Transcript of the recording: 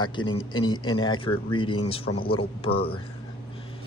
Not getting any inaccurate readings from a little burr.